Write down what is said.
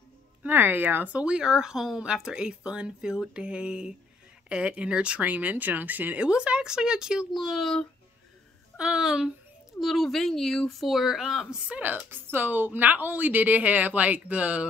All right, y'all. So we are home after a fun-filled day at Entertainment Junction. It was actually a cute little venue for setups. So not only did it have like the